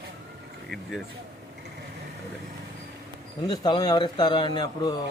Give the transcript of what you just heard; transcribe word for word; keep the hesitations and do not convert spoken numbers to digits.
ఇది చేసి అదే. ముందు స్థలం ఎవరిస్తారు అని అప్పుడు.